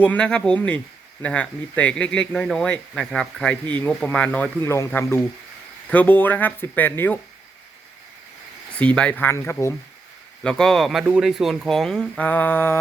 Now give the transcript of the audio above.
วมนะครับผมนี่นะฮะมีแตกเล็กๆ น้อยๆนะครับ ใครที่งบประมาณน้อยเพิ่งลองทำดูเทอร์โบนะครับ 18 นิ้ว 4 ใบพันครับผม แล้วก็มาดูในส่วนของ